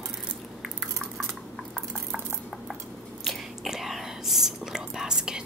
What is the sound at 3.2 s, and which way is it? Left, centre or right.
Whispering, centre.